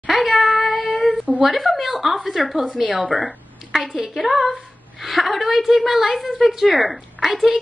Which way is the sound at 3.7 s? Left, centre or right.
Centre.